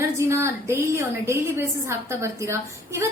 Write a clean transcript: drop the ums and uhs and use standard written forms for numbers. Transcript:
ಎನರ್ಜಿನ on daily basis ಹಾಕ್ತಾ ಬರ್ತೀರಾ. ಇವತ್ತು.